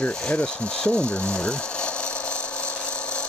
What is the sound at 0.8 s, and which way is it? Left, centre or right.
Speech, centre.